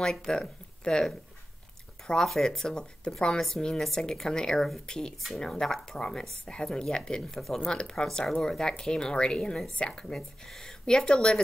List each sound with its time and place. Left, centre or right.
0.0 s speech: centre
2.0 s speech: centre
4.8 s speech: centre